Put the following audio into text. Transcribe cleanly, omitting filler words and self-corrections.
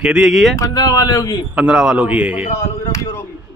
खेती है 15 वालों की। 15 वालों की है ये।